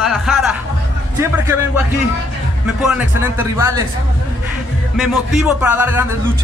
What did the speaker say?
Guadalajara. Siempre que vengo aquí me ponen excelentes rivales. Me motivo para dar grandes luchas.